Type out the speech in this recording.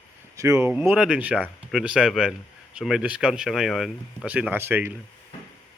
So, mura din siya, 27. So, may discount siya ngayon kasi naka-sale.